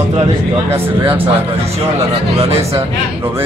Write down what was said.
Mostrar esto, acá se realza la tradición, la naturaleza, lo